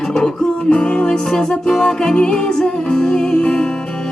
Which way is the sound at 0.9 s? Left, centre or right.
Left.